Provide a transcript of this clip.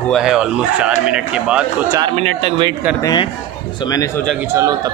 हुआ है almost 4 minute के बाद, तो 4 मिनट तक वेट करते हैं। सो मैंने सोचा कि चलो तब।